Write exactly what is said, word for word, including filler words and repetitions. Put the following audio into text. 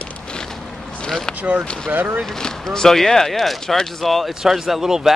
Does that charge the battery? So yeah, yeah, it charges all. It charges that little battery.